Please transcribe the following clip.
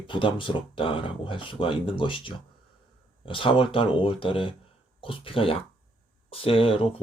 부담스럽다라고 할 수가 있는 것이죠. 4월달, 5월달에 코스피가 약세로.